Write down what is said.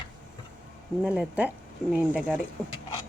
ഇന്നലത്തെ മീനിന്റെ കറി.